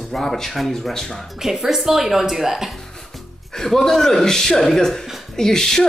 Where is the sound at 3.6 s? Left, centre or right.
Centre.